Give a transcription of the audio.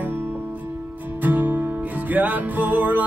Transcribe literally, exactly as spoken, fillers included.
He's got four.